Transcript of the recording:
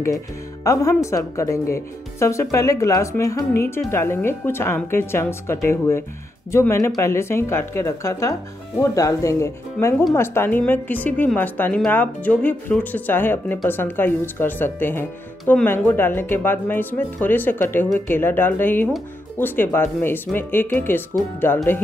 अब हम सर्व करेंगे। सबसे पहले ग्लास में हम नीचे डालेंगे कुछ आम के चंक्स कटे हुए, जो मैंने पहले से ही काट के रखा था, वो डाल देंगे। मैंगो मस्तानी में, किसी भी मस्तानी में आप जो भी फ्रूट्स चाहे अपने पसंद का यूज कर सकते हैं। तो मैंगो डालने के बाद मैं इसमें थोड़े से कटे हुए केला डाल रही हूँ। उसके बाद मैं इसमें एक एक स्कूप डाल रही।